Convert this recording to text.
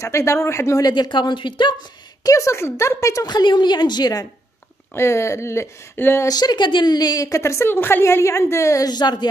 تعطيه ضروري واحد المهلة ديال 48 heures. كي وصلت للدار لقيتهم مخليهم لي عند الجيران، الشركة ديال اللي كترسل مخليها لي عند الجار ديالها.